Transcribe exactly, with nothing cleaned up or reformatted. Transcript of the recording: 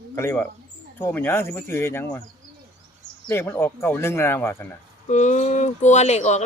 ก็เลยว่าโทรมันหยังสิมาซื้อเฮ็ดหยังวะเลขมันออกเก้าหนึ่งแล้วนะว่าซั่นน่ะ อืมกลัวเลขออก